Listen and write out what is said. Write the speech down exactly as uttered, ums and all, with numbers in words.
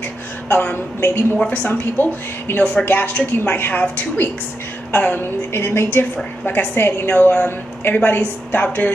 Um, maybe more for some people. You know, for gastric, you might have two weeks, um, and it may differ. Like I said, you know, um, everybody's doctor.